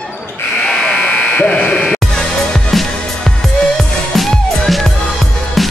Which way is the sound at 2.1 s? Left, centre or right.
Centre.